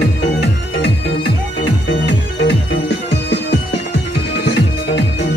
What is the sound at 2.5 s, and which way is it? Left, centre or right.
Music, left.